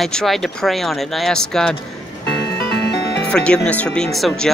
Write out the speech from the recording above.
I tried to pray on it, and I asked God forgiveness for being so jealous.